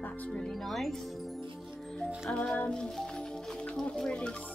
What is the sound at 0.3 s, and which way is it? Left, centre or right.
Speech, centre.